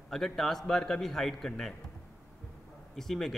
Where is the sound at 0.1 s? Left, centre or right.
Centre.